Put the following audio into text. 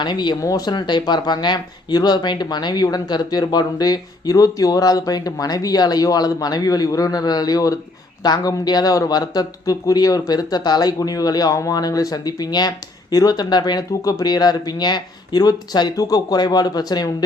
மனைவி எமோஷனல் டைப்பாக இருப்பாங்க. 20வது பாயிண்ட் மனைவியுடன் கருத்து வேறுபாடு உண்டு. 21வது பாயிண்ட் மனைவியாலேயோ அல்லது மனைவி வழி உறவினர்களாலேயோ ஒரு தாங்க முடியாத ஒரு வருத்தத்துக்குரிய ஒரு பெருத்த தலை குனிவுகளையோ அவமானங்களையோ சந்திப்பீங்க. 22வது பாயிண்ட் தூக்க பிரியராக இருப்பீங்க. தூக்க குறைபாடு பிரச்சனை உண்டு.